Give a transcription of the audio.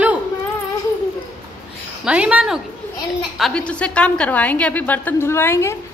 नहीं मानोगी? अभी तुझसे काम करवाएंगे, अभी बर्तन धुलवाएंगे।